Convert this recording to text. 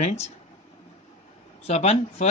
Friends, so आपण.